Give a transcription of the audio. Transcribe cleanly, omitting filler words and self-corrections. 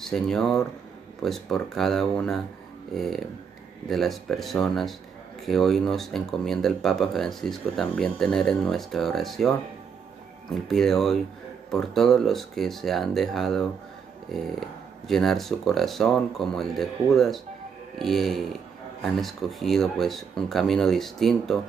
Señor, pues por cada una de las personas que hoy nos encomienda el Papa Francisco también tener en nuestra oración. Él pide hoy por todos los que se han dejado llenar su corazón como el de Judas y han escogido pues un camino distinto.